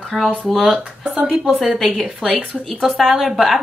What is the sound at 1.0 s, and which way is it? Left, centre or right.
Speech, right.